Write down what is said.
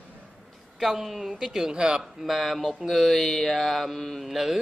Trong cái trường hợp mà một người nữ.